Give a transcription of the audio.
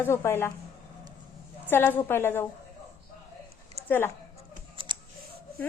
झोपायला चला, झोपायला जाऊ चला.